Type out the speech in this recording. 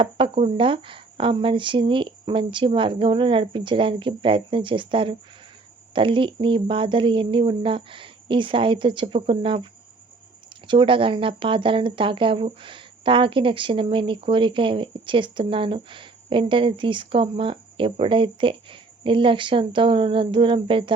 తప్పకుండా ఆ మనిషిని మంచి మార్గంలో నడిపించడానికి ప్రయత్నం చేస్తారు. తల్లి, నీ బాధలు ఎన్ని ఉన్నా ఈ సాయితో చెప్పుకున్నావు. చూడగానే నా పాదాలను తాకావు. తాకిన క్షణమే నీ కోరిక ఇచ్చేస్తున్నాను, వెంటనే తీసుకో అమ్మా. ఎప్పుడైతే నిర్లక్ష్యంతో దూరం పెడతా.